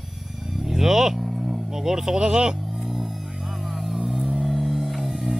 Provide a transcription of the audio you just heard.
いいぞ、もうゴールそこだぞ。